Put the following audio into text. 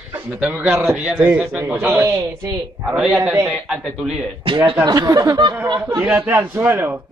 Me tengo que arrodillar en el césped mojado. Sí. Arrodíllate ante tu líder. Tírate al suelo. Tírate al suelo.